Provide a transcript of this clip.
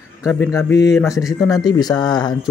Kabin-kabin masinis itu nanti bisa hancur.